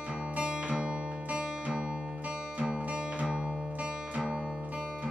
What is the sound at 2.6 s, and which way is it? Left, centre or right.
Music, right.